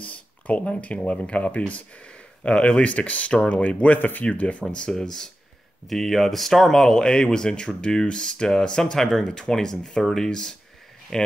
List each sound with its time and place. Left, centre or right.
0.0 s speech: left
4.6 s speech: centre